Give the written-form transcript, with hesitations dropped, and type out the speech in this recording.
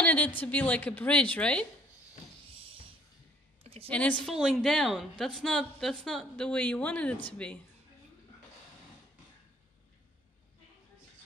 Wanted it to be like a bridge, right? Okay, so And it's falling down. That's not the way you wanted it to be.